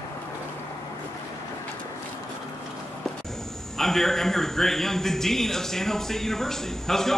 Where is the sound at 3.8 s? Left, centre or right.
Centre.